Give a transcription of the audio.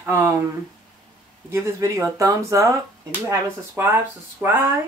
Give this video a thumbs up. If you haven't subscribed, subscribe.